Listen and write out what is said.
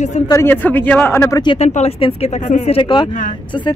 Že jsem tady něco viděla a naproti je ten palestinský, tak jsem si řekla, co se